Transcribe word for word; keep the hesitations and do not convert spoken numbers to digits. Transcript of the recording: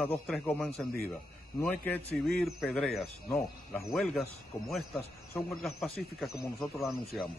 Dos, tres gomas encendidas. No hay que exhibir pedreas, no. Las huelgas como estas son huelgas pacíficas como nosotros las anunciamos.